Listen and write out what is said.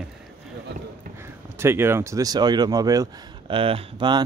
I'll take you around to this Euramobil van.